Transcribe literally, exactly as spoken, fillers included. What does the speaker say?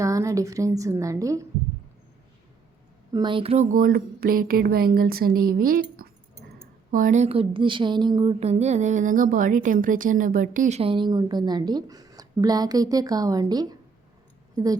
చాలా డిఫరెన్స్ ఉందండి. Micro gold plated bangles అండి ఇవి. వాడే కొద్ది షైనింగ్ ఉంటుంది. అదేవిధంగా బాడీ టెంపరేచర్ని బట్టి షైనింగ్ ఉంటుందండి. బ్లాక్ అయితే కావండి. ఇది.